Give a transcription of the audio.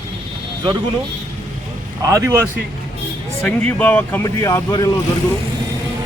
జరుగును. ఆదివాసీ సంఘీభావ కమిటీ ఆధ్వర్యంలో జరుగును.